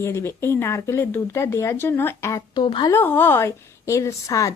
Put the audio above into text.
দিবে। এই নারকেলের দুধটা দেওয়ার জন্য এত ভালো হয় এর স্বাদ।